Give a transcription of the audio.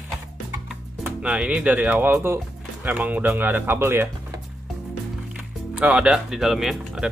Nah, ini dari awal tuh emang udah nggak ada kabel ya. Oh, ada di dalamnya, ada.